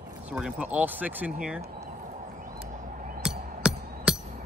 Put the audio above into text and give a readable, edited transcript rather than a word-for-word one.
So we're gonna put all 6 in here.